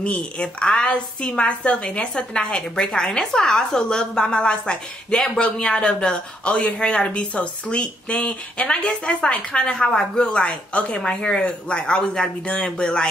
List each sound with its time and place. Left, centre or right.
0.0 s a woman's voice: left